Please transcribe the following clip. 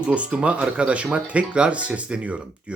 Dostuma, arkadaşıma tekrar sesleniyorum diyor.